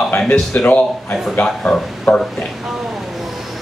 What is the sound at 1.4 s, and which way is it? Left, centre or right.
Speech, left.